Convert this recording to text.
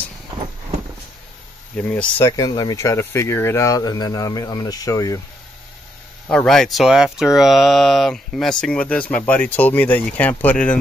Give me a second, let me try to figure it out, and then I'm going to show you. Alright, so after messing with this, my buddy told me that you can't put it in.